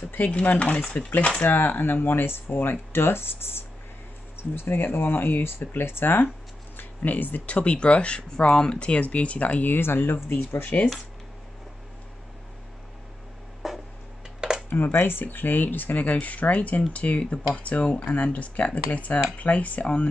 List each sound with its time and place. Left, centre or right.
0.3 s speech: left
1.4 s speech: left
4.4 s speech: left
7.0 s speech: left
7.4 s speech: left
9.7 s speech: left
13.6 s a sound: centre
14.7 s speech: left